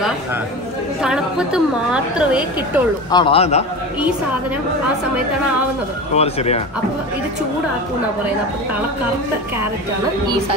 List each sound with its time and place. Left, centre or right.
1.0 s a woman's voice: centre
3.1 s a man's voice: centre
6.1 s a man's voice: centre